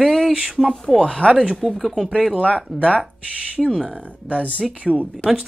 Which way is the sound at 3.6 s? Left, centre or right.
Centre.